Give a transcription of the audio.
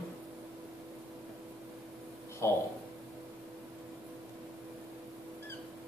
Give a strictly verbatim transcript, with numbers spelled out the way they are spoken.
Hall.